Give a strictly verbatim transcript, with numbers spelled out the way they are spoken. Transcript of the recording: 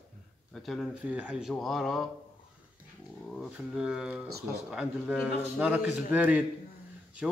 مثلا في حي جوهره، في عند مراكز البريد.